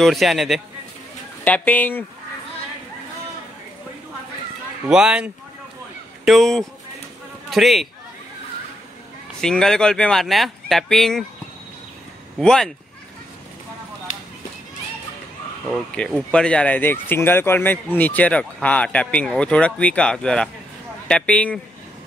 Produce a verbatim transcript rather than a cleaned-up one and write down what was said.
जोर से आने दे। Tapping, one two three. Single call पे मारना है। Tapping, one. Okay, ऊपर जा रहा है देख, सिंगल कॉल में नीचे रख। हाँ टैपिंग, वो थोड़ा क्विक आ जरा। टैपिंग।